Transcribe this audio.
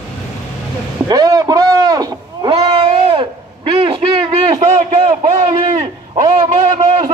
Εμπρός, λαέ, μη σκύβεις το κεφάλι, ο μόνος.